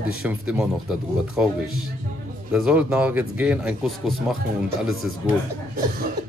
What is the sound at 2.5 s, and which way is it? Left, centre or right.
Speech, centre.